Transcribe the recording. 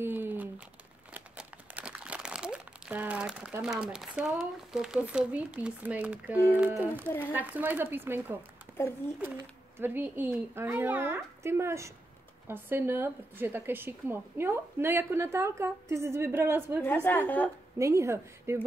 Tak a tam máme co? Kokosový písmenka. Tak co máš za písmenko? Tvrdý I. Tvrdý I. A jo, ty máš asi N, protože je také šikmo. Jo, N jako Natálka. Ty jsi vybrala svoje písmenko. Není H. Kdyby